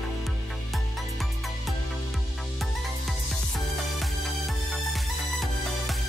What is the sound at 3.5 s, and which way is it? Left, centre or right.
Music, centre.